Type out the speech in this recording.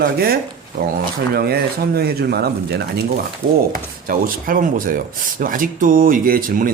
설명해 줄 만한 문제는 아닌 것 같고, 자, 58번 보세요. 아직도 이게 질문이